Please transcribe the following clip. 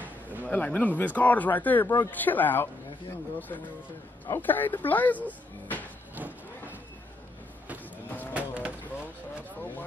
They're like, man, them the Vince Carters right there, bro. Chill out. If you don't go somewhere with that. Okay, the Blazers. Size 4.